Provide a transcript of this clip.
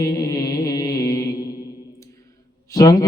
સંગ.